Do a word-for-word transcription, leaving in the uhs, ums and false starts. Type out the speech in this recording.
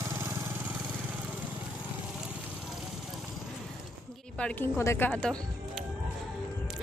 Parking ko deka to.